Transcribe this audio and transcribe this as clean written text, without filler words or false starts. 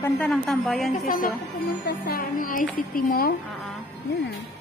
Ganda ng tambayan, sis, oh. Kasama ko pumunta sa ano, ICT mo. Oo. Yeah.